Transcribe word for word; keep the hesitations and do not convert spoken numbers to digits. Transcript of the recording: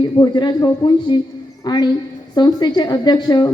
भोजराज भाऊ पुंशी आणि संस्थेचे अध्यक्ष.